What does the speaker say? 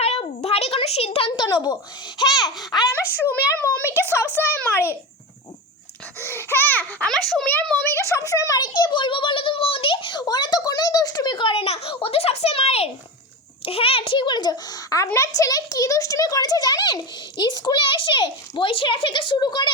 ভারী কোনো সিদ্ধান্ত নেবো। হ্যাঁ, আর আমার সুমি আর মমিকে সবসময় মারে। হ্যাঁ, আমার সুমি আর মমিকে সবসময় মারে। কি বলবো বলো তো বৌদি, ওরা তো কোনোই দুষ্টুমি করে না, ও তো সবসময় মারেন। হ্যাঁ, ঠিক বলেছো। আপনার ছেলে কি দুষ্টুমি করেছে জানেন? স্কুলে এসে বই ছেঁড়া থেকে শুরু করে।